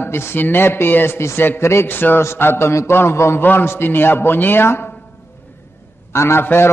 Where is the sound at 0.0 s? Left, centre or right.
Left.